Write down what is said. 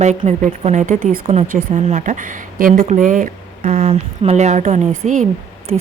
Bike మీద పెట్టుకొని అయితే తీసుకొని వచ్చేసాను అనమాట. ఎందుకులే మళ్ళీ ఆటో అనేసి.